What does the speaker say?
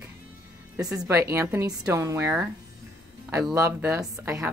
This is by Anthony Stoneware. I love this. I have